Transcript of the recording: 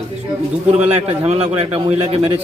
দুপুরবেলা একটা ঝামেলা করে একটা মহিলাকে মেরেছে।